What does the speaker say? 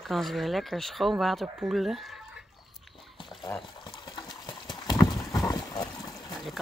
Kan ze weer lekker schoon water poedelen. Je kan